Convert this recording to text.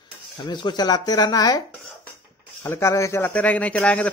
हमें इसको चलाते रहना है, हल्का हल्का चलाते रहेंगे, नहीं चलाएंगे तो।